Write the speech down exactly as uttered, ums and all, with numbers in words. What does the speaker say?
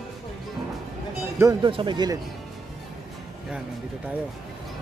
Doon, doon sa may gilid. Yan, nandito tayo.